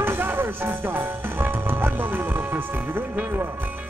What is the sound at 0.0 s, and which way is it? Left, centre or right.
Speech, right.